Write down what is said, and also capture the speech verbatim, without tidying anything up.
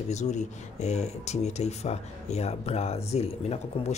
Vizuri eh, timu ya taifa ya Brazil. Mimi nakukumbusha.